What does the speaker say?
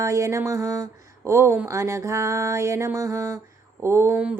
नमः. ॐ अनघाय नमः. ॐ.